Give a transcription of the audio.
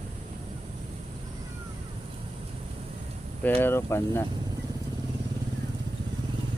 Pero pan na.